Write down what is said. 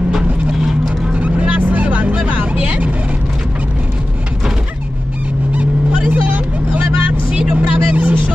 Následovat levá 5. Horizont, levá 3 do pravé 3.